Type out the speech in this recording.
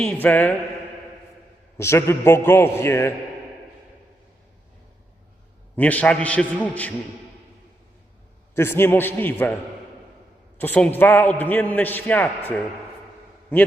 Niemożliwe, żeby bogowie mieszali się z ludźmi. To jest niemożliwe. To są dwa odmienne światy. Nie.